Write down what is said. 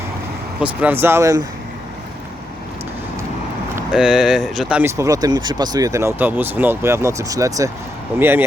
Posprawdzałem, że tam i z powrotem mi przypasuje ten autobus, bo ja w nocy przylecę, bo miałem